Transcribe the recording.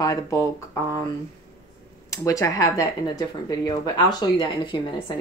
Buy the bulk, which I have that in a different video, but I'll show you that in a few minutes.